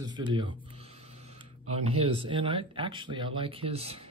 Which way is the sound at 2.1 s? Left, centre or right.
Centre.